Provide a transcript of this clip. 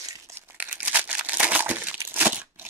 (no speech)